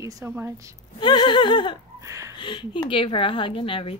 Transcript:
You so much. He gave her a hug and everything.